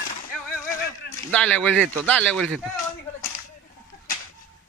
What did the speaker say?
Dale, Wilsito, dale, Wilsito.